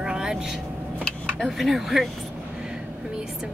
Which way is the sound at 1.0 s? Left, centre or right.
Centre.